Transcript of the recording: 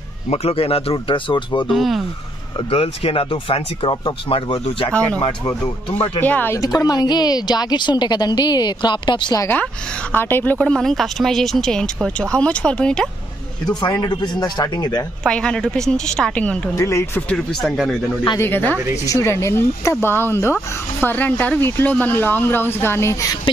ಮಕ್ಳಿಗೆ ಏನಾದ್ರೂ dress ಓಡಿಸ್ಬೋದು, girls ಗೆ ಏನಾದ್ರು fancy crop tops ಮಾಡ್ಬೋದು, ಜಾಕೆಟ್ ಮಾಡಿಸ್ಬೋದು, ತುಂಬಾ ಟ್ರೆಂಡ್. ఇది కూడా మనకి జాకెట్స్ ఉంటాయి కదండి, క్రాప్ టాప్స్ లాగా, ఆ టైప్ లో కూడా మనం కస్టమైజేషన్ చేయించుకోవచ్చు. How much per meter? ಇದು 500 ರುಪೀಸ್ ಇಂದ ಸ್ಟಾರ್ಟಿಂಗ್ ಇದೆ. 500 rupees నుంచి స్టార్టింగ్ ఉంటుంది. ಟಿಲ್ 850 ರುಪೀಸ್ ತನಕನೂ ಇದೆ ನೋಡಿ. అదే కదా, చూడండి ఎంత బాగుందో. ఫర్ అంటారు. వీటిలో మనం లాంగ్ రౌండ్స్ కానీ.